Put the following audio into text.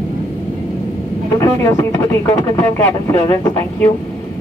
Include your seats for takeoff, confirm cabin clearance. Thank you.